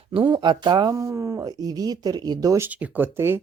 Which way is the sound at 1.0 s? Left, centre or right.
Right.